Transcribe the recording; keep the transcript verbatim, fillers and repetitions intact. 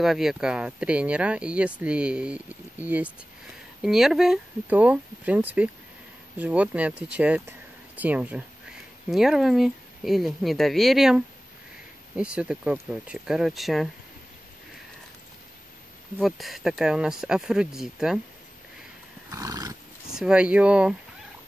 Человека-тренера. Если есть нервы, то, в принципе, животное отвечает тем же нервами или недоверием и все такое прочее. Короче, вот такая у нас Афродита. Свое.